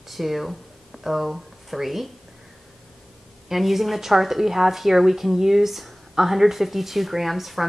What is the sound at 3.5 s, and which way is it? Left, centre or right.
Speech, centre.